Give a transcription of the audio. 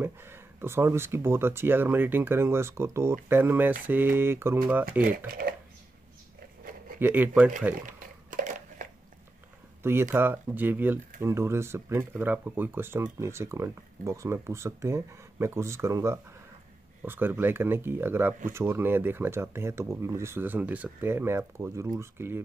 तो साउंड भी इसकी बहुत अच्छी है। अगर मैं रेटिंग करूँगा इसको तो 10 में से करूँगा 8 या 8.5। तो ये था JBL Endurance Sprint। अगर आपका कोई क्वेश्चन नीचे कमेंट बॉक्स में पूछ सकते हैं, मैं कोशिश करूँगा उसका रिप्लाई करने की। अगर आप कुछ और नया देखना चाहते हैं तो वो भी मुझे सजेशन दे सकते हैं, मैं आपको ज़रूर उसके लिए।